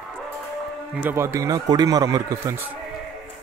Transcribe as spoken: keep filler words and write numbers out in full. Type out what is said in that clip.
இங்கே பார்த்தீங்கன்னா கொடிமரம் இருக்குது ஃப்ரெண்ட்ஸ்.